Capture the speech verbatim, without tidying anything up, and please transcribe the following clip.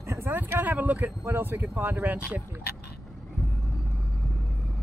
So let's go and have a look at what else we can find around Sheffield.